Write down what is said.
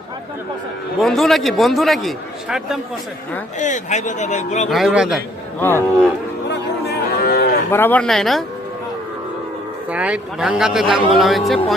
বন্ধু নাকি? বন্ধু নাকি? 60 দাম কষে। হ্যাঁ? ভাই ব্রাদার, বরাবর নেয় না? 60 ভাঙ্গাতে দাম বলা হয়েছে।